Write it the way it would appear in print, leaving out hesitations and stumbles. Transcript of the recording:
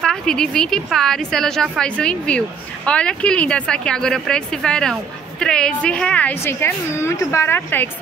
A partir de 20 pares, ela já faz o envio. Olha que linda essa aqui agora para esse verão. R$ 13, gente, é muito baratex.